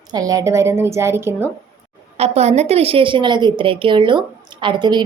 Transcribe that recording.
നല്ലതായിട്ട് വരുമെന്ന് വിചാരിക്കുന്നു. അപ്പോൾ അന്നത്തെ വിശേഷങ്ങളൊക്കെ ഇത്രയൊക്കെ ഉള്ളൂ. അടുത്ത.